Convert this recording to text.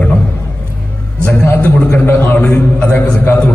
വേണം. സക്കാത്ത് കൊടുക്കേണ്ട ആള് അതൊക്കെ സക്കാത്ത്.